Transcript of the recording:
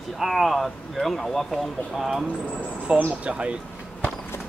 啊，養牛啊，放牧啊，咁放牧就係。